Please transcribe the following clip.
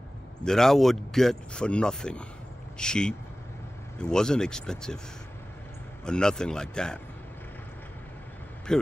That I would get for nothing. Cheap. It wasn't expensive or nothing like that.